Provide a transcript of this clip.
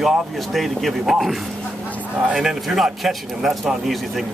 Obvious day to give him off. And then if you're not catching him, that's not an easy thing.